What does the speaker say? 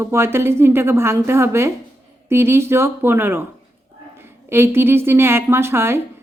45 দিনটাকে ভাঙতে হবে 30 যোগ 15। এই 30 দিনে এক মাস হয়।